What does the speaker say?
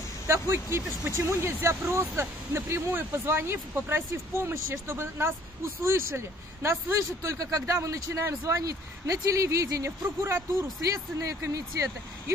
Такой кипиш, почему нельзя просто напрямую позвонив и попросив помощи, чтобы нас услышали? Нас слышат только когда мы начинаем звонить на телевидение, в прокуратуру, в следственные комитеты. И